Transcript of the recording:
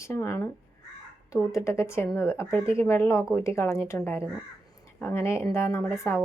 ശേഷമാണ് തൂത്തിട്ടൊക്കെ ചെന്നത്. അപ്പോഴത്തേക്ക് വെള്ളമൊക്കെ ഊറ്റി കളഞ്ഞിട്ടുണ്ടായിരുന്നു. അങ്ങനെ എന്താ നമ്മുടെ.